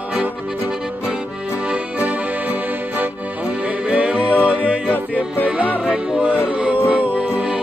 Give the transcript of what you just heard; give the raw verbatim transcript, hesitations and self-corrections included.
Aunque me odie, yo siempre la recuerdo.